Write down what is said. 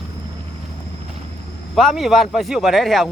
ว่ามีวานปลาซิวบ่ได้แถว